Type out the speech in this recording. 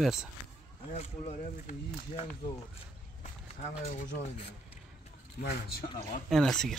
Bersin. Oyoq qo'llari ham butun, yeyishi ham zo'r. Hamma yo'g'i joyida. Mana. Ana sigir.